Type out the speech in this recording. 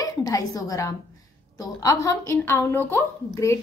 250 ग्राम। तो अब हम इन आंवलों को ग्रेट।